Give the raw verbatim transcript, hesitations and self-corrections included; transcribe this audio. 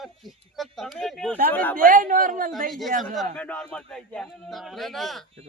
તમે બે નોર્મલ થઈ ગયા છો. તમે નોર્મલ થઈ ગયા. ના ના.